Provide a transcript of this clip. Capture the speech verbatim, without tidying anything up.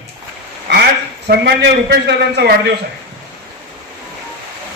आज सन्मान्य रुपेश दादांचा वाढदिवस आहे.